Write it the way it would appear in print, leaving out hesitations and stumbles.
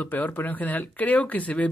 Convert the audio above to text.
Peor, pero en general creo que se ve.